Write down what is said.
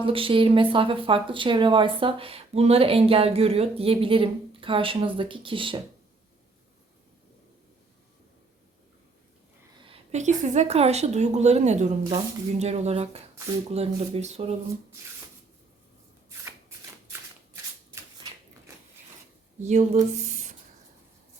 Şehir, mesafe, farklı çevre varsa bunları engel görüyor diyebilirim karşınızdaki kişi. Peki size karşı duyguları ne durumda? Güncel olarak duygularını da bir soralım. Yıldız.